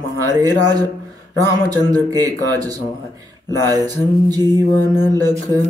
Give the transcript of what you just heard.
तुम्हारे, राज रामचंद्र के काज संवारे। लाए संजीवन लखन।